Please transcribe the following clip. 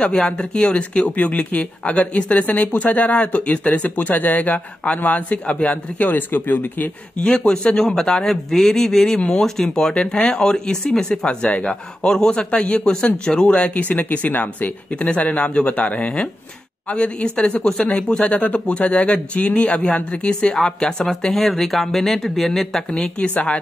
अभियांत्रिकी और इसके उपयोग लिखिए। अगर इस तरह से नहीं पूछा जा रहा है तो इस तरह से पूछा जाएगा, आनुवांशिक अभियांत्रिकी और इसके उपयोग लिखिए। ये क्वेश्चन जो हम बता रहे हैं very very most important है और इसी में से फंस जाएगा और हो सकता है ये क्वेश्चन जरूर आए किसी न किसी नाम से, इतने सारे नाम जो बता रहे हैं। अब यदि इस तरह से क्वेश्चन नहीं पूछा जाता तो पूछा जाएगा जीनी अभियांत्रिकी से आप क्या समझते हैं, रिकॉम्बिनेंट डीएनए तकनीक की सहायता।